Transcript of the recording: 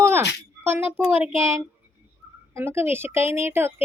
പോകാം കൊന്നപ്പൂ പറിക്കാൻ. നമുക്ക് വിഷുക്കൈനീട്ടമൊക്കെ.